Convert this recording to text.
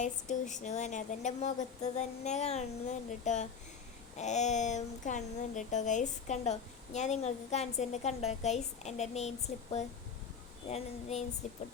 Guys ട്യൂഷന് പോകാൻ. അതെന്റെ മുഖത്ത് തന്നെ കാണുന്നുണ്ട് കേട്ടോ, കാണുന്നുണ്ട് കേട്ടോ ഗൈസ്. കണ്ടോ, ഞാൻ നിങ്ങൾക്ക് കാണിച്ചു തരുന്നത് കണ്ടോ ഗൈസ്, എന്റെ നെയിം സ്ലിപ്പ്. ഇതാണ് എന്റെ നെയിം സ്ലിപ്പ്.